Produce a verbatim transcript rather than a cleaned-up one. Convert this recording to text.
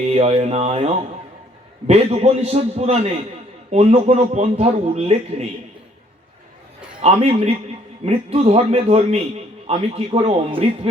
অয়নায়। বেদ উপনিষদ পুরাণে অন্য কোনো পন্থার উল্লেখ নেই। আমি মৃত্যু ধর্মে ধর্মী, আমি কি করে অমৃত?